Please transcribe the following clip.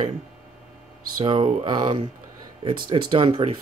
So it's done pretty